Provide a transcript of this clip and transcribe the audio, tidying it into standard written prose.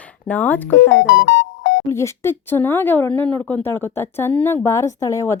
ನಾಚ್ಕೋತಾ ಇದ್ದಾಳೆ. ಎಷ್ಟು ಚೆನ್ನಾಗಿ ಅವ್ರ ಅಣ್ಣನ ನೋಡ್ಕೊತಾಳೆ ಗೊತ್ತಾ? ಚೆನ್ನಾಗಿ ಬಾರಿಸ್ತಾಳೆ.